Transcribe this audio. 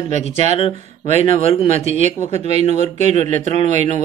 બાકી ચાર વાયના વર્ગમાંથી એક વખત વાયનો વર્ગ કર્યો એટલે ત્રણ વાયનો.